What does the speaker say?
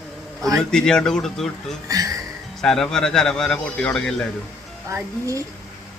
ഒരു തിരിയാണ്ട് കൊടുത്തു വിട്ടു. ശരപര ശരപര പൊട്ടി തുടങ്ങി എല്ലാരും. പനി.